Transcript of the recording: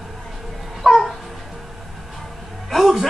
Alexander!